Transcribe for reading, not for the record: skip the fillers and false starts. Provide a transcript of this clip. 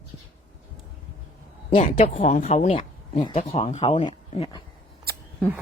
เนี่ยเจ้าของเขาเนี่ย เนี่ยเจ้าของเขาเนี่ย